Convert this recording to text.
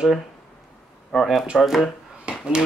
Or amp charger. When you